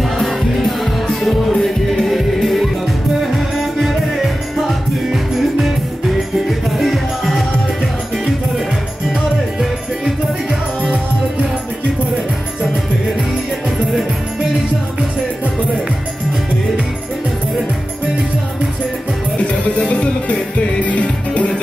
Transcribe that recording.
जब जब जुल्फे तेरी।